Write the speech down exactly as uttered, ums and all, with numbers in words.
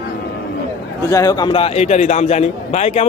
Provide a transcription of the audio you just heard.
তো যাই হোক, আমরা এইটারই দাম জানি। ভাই কেমন?